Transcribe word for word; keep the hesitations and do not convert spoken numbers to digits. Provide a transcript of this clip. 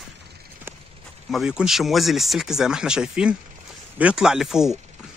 ما بيكونش موازي للسلك زي ما إحنا شايفين، بيطلع لفوق.